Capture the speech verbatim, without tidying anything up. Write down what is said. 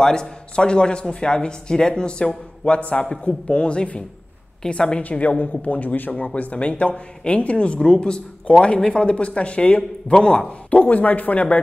Só de lojas confiáveis, direto no seu WhatsApp, cupons, enfim. Quem sabe a gente envia algum cupom de Wish, alguma coisa também. Então, entre nos grupos, corre, não vem falar depois que tá cheio. Vamos lá. Tô com o smartphone aberto.